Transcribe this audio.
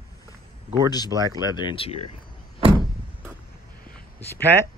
Gorgeous black leather interior. It's Pat.